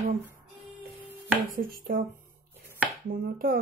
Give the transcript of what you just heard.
Wam dosyć to monotonne.